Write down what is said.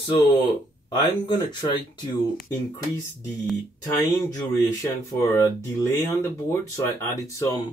So I'm gonna try to increase the time duration for a delay on the board. So I added some